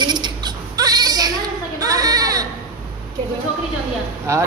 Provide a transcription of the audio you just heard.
ڇوڪري چوندي آهي. ها.